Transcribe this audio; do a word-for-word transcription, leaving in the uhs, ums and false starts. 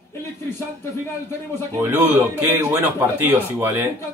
Electrizante final tenemos aquí. Boludo, qué buenos partidos igual, eh.